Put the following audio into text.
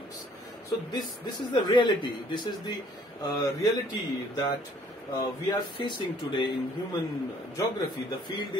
So this is the reality. This is the reality that we are facing today in human geography. The field